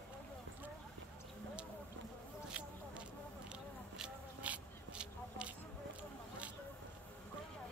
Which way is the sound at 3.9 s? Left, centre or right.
Centre.